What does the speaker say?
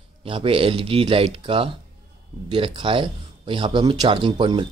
यहाँ पे LED light का दे रखा है और यहाँ पे हमें चार्जिंग पॉइंट मिलता है।